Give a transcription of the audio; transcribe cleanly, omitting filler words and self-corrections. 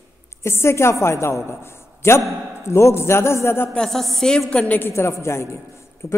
इससे क्या फ़ायदा होगा? जब लोग ज़्यादा से ज़्यादा पैसा सेव करने की तरफ जाएंगे तो फिर।